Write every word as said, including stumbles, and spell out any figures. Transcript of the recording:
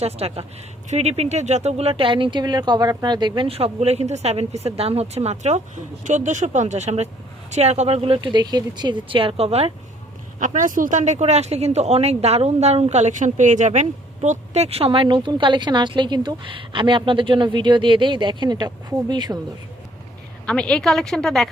টাকা। Three D প্রিন্টের যতগুলো ডাইনিং টেবিলের কভার আপনারা দেখবেন, সবগুলোই কিন্তু সেভেন পিসের দাম হচ্ছে মাত্র চোদ্দোশো পঞ্চাশ। আমরা চেয়ার কভারগুলো একটু দেখিয়ে দিচ্ছি। এই যে চেয়ার কভার, আপনারা সুলতান ডেকোরে আসলে কিন্তু অনেক দারুণ দারুণ কালেকশন পেয়ে যাবেন। প্রত্যেক সময় নতুন কালেকশন আসলেই কিন্তু আমি আপনাদের জন্য ভিডিও দিয়ে দিই। দেখেন, এটা খুবই সুন্দর। আমি এই কালেকশনটা দেখা।